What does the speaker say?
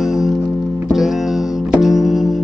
Da, da.